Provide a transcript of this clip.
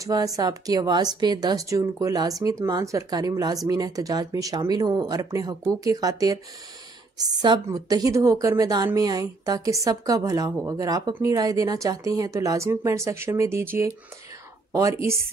बाजवा साहब की आवाज़ पे 10 जून को लाजमी तमाम सरकारी मुलाजमीन एहतजाज में शामिल हों और अपने हकूक़ की खातिर सब मुत्तहिद होकर मैदान में आएँ ताकि सबका भला हो। अगर आप अपनी राय देना चाहते हैं तो लाजमी कमेंट सेक्शन में दीजिए और इस।